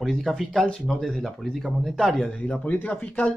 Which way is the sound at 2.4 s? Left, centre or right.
Left.